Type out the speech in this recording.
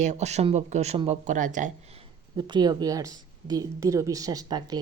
অসম্ভবকেও সম্ভব করা যায়। প্রিয় ভিউয়ার্স, দৃঢ় বিশ্বাস থাকলে।